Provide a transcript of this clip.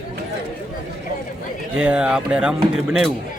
જે આપણે રામ મંદિર બનાવ્યું.